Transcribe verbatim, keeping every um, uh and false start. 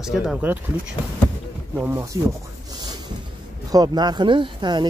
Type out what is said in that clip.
Домкрат, ключ muammosi yo'q. Xo'p, narxini.